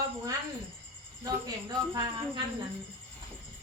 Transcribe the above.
ผู้งั้น ดอกแก่งดอกพางั้นนั่น